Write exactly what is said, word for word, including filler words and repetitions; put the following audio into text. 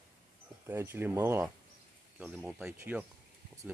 O pé de limão, ó. Aqui é o limão Tahiti, ó. Os